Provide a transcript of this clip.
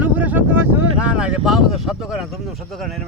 উপরে শব্দ পাইছো? না না, যে বাবা তো শব্দ করে না, তুমি শব্দ করে না।